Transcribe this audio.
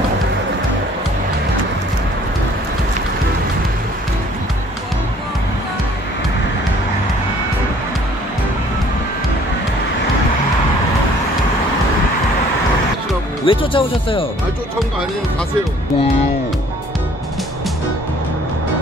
왜 쫓아오셨어요? 아, 쫓아온 거 아니에요. 가세요.